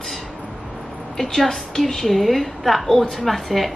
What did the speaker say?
It just gives you that automatic.